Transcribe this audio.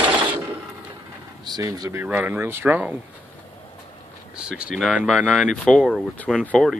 Seems to be running real strong. 69 by 94 with twin 40.